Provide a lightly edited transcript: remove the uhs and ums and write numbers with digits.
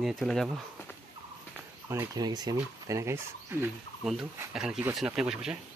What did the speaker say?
নিয়ে চলে যাব। অনেক ঘেমে গেছি আমি, তাই না গাইস? বন্ধু, এখানে কি করছেন আপনি বসে বসে?